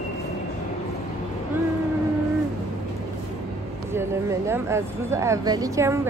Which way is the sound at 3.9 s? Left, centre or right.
Centre.